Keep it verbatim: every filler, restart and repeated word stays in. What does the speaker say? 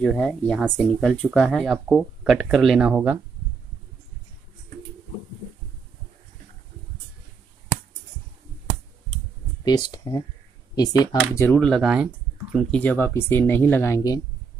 जो है यहाँ से निकल चुका है, आपको कट कर लेना होगा। पेस्ट है, इसे आप ज़रूर लगाएं, क्योंकि जब आप इसे नहीं लगाएंगे।